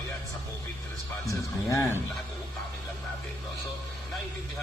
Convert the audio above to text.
Sa COVID responses. Ayan. Lahat uutangin lang natin. No? So, naintindihan.